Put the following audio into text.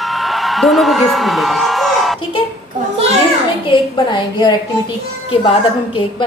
दोनों को गिफ्ट मिलेगा, ठीक है? गिफ्ट में केक बनाएंगे और एक्टिविटी के बाद अब हम केक।